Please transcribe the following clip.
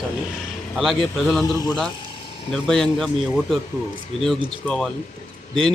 అలాగే ప్రజలందరూ కూడా నిర్భయంగా మీ ఓటు హక్కు వినియోగించుకోవాలి. దేని